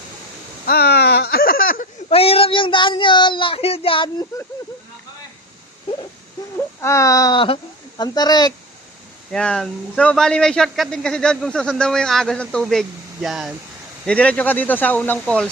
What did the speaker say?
Ah, mahirap yung daan nyo. Laki dyan. Ah, ang tarek. Yan. So, bali may shortcut din kasi doon kung susundan mo yung agos ng tubig. Yan. Didiretso ka dito sa unang falls.